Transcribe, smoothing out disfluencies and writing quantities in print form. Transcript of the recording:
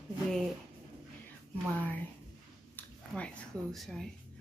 With my white school shirt.